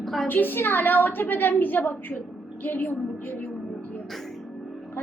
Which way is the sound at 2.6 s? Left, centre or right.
Left.